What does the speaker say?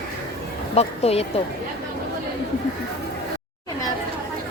बघतो, येतो.